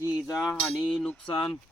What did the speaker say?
इजा, हानी, नुकसान.